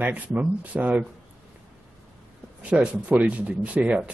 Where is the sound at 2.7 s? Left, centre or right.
Right.